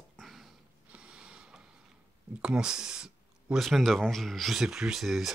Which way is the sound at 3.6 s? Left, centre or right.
Centre.